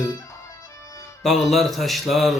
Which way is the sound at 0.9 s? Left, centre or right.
Left.